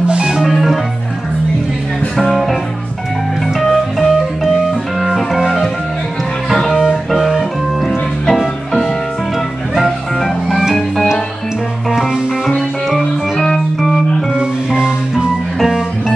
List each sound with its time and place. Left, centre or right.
0.1 s music: right
0.4 s organ: centre
2.1 s music: centre
3.5 s music: centre
5.0 s organ: centre
6.5 s music: centre
7.1 s organ: centre
8.3 s music: centre
13.7 s organ: centre
14.7 s music: centre